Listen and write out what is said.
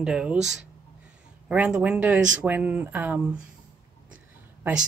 Around the windows when I